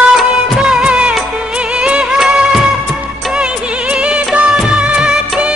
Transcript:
देती है। यही।